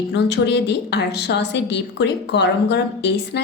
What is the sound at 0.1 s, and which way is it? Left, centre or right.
A woman's voice, left.